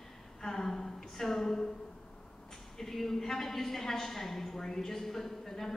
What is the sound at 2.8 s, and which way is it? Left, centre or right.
A woman's voice, centre.